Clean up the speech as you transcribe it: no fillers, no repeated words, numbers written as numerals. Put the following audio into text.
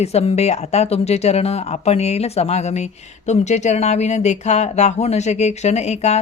संबे आता तुमचे चरण आपण येईल समागमे. तुमचे चरणाविन देखा राहू न शके क्षण एका.